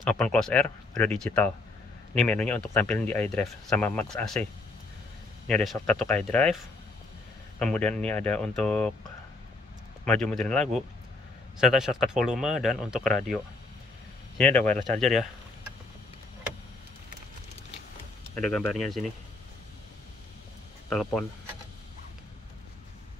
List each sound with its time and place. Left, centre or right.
0.0 s speech: centre
5.5 s speech: centre
10.0 s speech: centre
14.4 s speech: centre
18.3 s speech: centre
20.9 s speech: centre